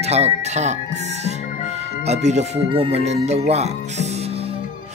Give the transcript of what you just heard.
Talk talks. A beautiful woman in the rocks.